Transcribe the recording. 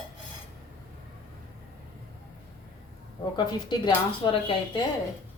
ఒక 50 గ్రామ్స్ వరకు అయితే.